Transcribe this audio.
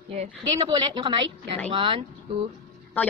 Yes. Game na po ulit yung kamay. Yan. Kamay. 1, 2. Toyo.